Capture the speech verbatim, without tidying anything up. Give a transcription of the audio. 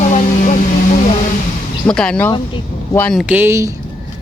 Magkano? one K.